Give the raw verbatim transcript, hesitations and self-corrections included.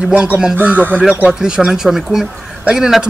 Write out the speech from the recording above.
Wajibu wangu kama mbunge wa kuendelea kuwakilisha wananchi wa Mikumi, lakini.